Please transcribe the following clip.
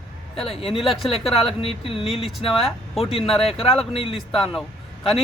ఇలా ఎన్ని లక్షల ఎకరాలకు నీళ్ళు ఇచ్చినావా? 1.5 ఎకరాలకు నీళ్ళు ఇస్తా అన్నావు. కానీ.